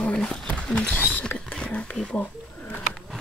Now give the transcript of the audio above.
One second there, people.